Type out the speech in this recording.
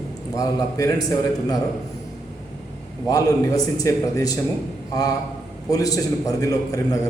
వాళ్ళ పేరెంట్స్ ఎవరైతే ఉన్నారో వాళ్ళు నివసించే ప్రదేశము ఆ పోలీస్ స్టేషన్ పరిధిలో కరీంనగర్.